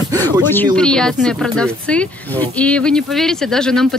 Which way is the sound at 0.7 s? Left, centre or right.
Centre.